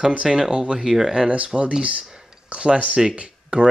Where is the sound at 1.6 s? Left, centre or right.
Right.